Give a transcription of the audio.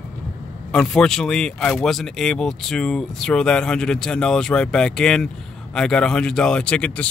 Unfortunately, I wasn't able to throw that $110 right back in. I got a $100 ticket this